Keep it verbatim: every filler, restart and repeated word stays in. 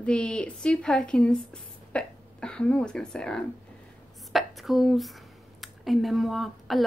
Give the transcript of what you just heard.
The Sue Perkins, Spe- I'm always going to say it wrong, Spectacles, a memoir. I love